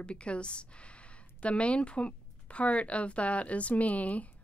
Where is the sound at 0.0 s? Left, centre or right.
Centre.